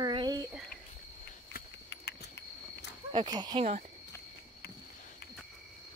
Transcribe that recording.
Alright. Okay, hang on.